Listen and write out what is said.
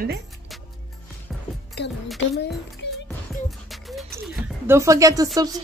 Come on, come on. Don't forget to subscribe.